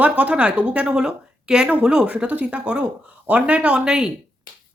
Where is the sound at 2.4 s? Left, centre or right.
Right.